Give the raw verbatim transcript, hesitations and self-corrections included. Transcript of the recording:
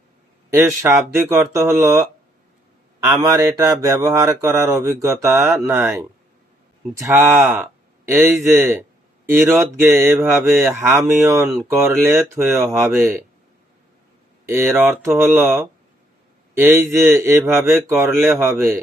এর শাব্দিক অর্থ হলো আমার এটা ব্যবহার করার অভিজ্ঞতা নাই। ঝা এই যে, ইরতগে এভাবে, হামিয়ন করলে থয়ে হবে। এর অর্থ হলো এই যে এভাবে করলে হবে।